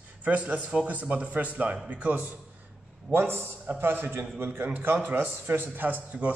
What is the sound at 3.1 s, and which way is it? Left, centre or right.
A man's voice, right.